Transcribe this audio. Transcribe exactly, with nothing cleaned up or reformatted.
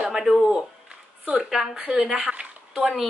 เรามาดู สูตรกลางคืนนะคะ ตัวนี้